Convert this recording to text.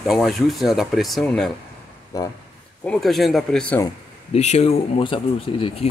Dá um ajuste, né, da pressão nela, tá? Como que a gente dá pressão? Deixa eu mostrar pra vocês aqui.